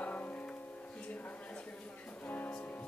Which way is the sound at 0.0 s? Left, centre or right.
Left.